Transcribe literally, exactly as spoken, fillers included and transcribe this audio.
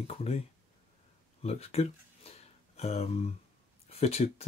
Equally, looks good. Um, fitted.